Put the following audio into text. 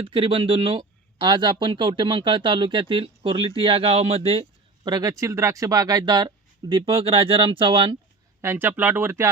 शेतकरी बंधूंनो, आज आपण कवठेमहांकाळ तालुक्यातील कोरलिटी या गावामध्ये प्रगतशील द्राक्ष बागायतदार दीपक राजाराम चव्हाण यांच्या प्लॉटवरती.